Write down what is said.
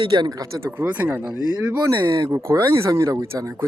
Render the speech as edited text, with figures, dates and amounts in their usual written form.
얘기하니까 갑자기 또 그거 생각나네. 일본에 그 고양이 섬이라고 있잖아요. 그